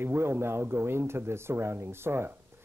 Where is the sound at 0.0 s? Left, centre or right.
Right.